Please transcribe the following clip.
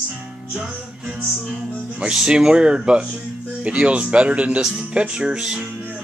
Might seem weird, but video's better than just the pictures.